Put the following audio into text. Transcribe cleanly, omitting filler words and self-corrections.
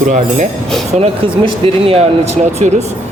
Kuru haline. Sonra kızmış derin yağının içine atıyoruz.